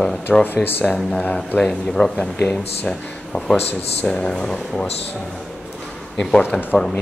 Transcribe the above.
Trophies and play in European games. Of course, it was important for me.